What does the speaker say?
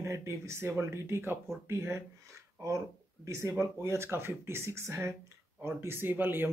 है, disable DD का 40 है और डिसेबल OH का 56 है और डिसेबल।